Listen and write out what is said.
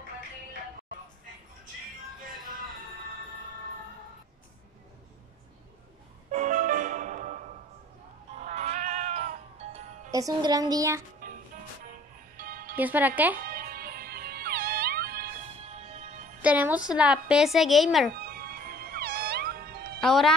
Es un gran día. ¿Y es para qué? Tenemos la PC Gamer. Ahora.